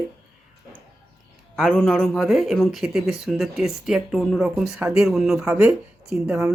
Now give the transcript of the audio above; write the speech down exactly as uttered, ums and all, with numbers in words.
আরও নরম হবে এবং খেতে বেশ সুন্দর টেস্টি, একটা অন্যরকম স্বাদের অন্যভাবে চিন্তাভাবনা।